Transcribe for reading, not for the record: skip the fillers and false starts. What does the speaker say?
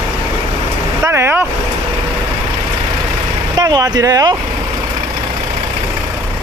等下哦，等我一下哦。